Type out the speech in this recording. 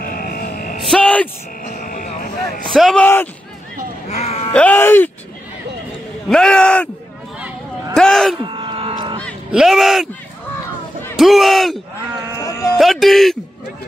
6 7 8 9 10 11 12 13.